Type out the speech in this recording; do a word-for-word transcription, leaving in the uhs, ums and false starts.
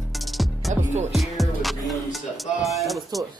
That was torch. Deer with Neelam Sethai. That was torch.